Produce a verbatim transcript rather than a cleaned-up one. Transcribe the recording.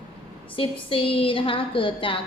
สิบสี่นะคะ เกิดจาก